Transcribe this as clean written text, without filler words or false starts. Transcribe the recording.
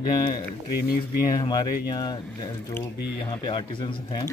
हैं, ट्रेनीज भी हैं हमारे यहाँ, जो भी यहाँ पे आर्टिजन्स हैं।